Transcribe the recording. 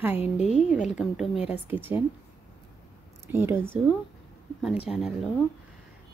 Hi అండి, welcome to Meera's kitchen. ఈరోజు మన ఛానల్లో